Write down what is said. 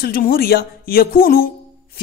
الجمهورية يكون.